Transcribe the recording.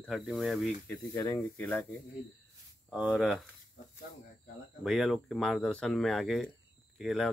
30 में अभी खेती करेंगे केला के, और भैया लोग के मार्गदर्शन में आगे केला।